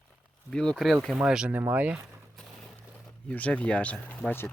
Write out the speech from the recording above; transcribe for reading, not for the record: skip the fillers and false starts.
Білокрилки майже немає. І вже в'яже. Бачите?